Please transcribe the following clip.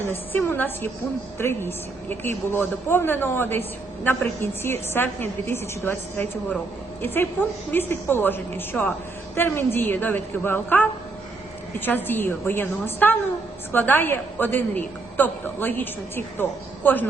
З цим у нас є пункт 3.8, який було доповнено десь наприкінці серпня 2023 року. І цей пункт містить положення, що термін дії довідки ВЛК під час дії воєнного стану складає один рік. Тобто, логічно, ті, хто кожного